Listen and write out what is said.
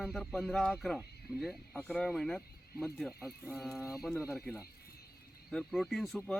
नंतर 15/11 म्हणजे 11व्या महिन्यात मध्य 15 तारखेला तर प्रोटीन सुपर.